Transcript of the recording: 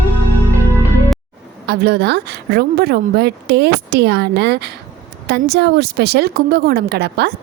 அவ்வளோதான், ரொம்ப ரொம்ப டேஸ்டியான தஞ்சாவூர் ஸ்பெஷல் கும்பகோணம் கடப்பா.